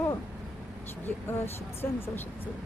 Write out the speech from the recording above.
Щоб це не залишити.